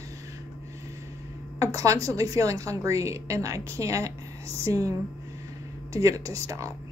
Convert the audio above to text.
I'm constantly feeling hungry and I can't seem to get it to stop.